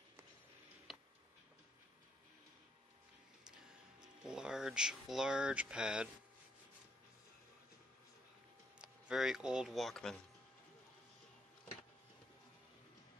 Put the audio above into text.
Large, large pad. Very old Walkman.